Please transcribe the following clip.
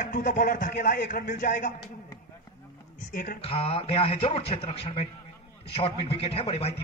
To the bowler धकेला, एक run मिल जाएगा। इस एक रन खा गया है जरूर क्षेत्र रक्षण में, short mid wicket है बड़े भाई।